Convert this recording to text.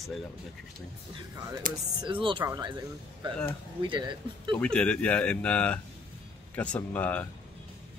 Say that was interesting. Oh God, it was a little traumatizing, but we did it. But we did it, yeah, and got some.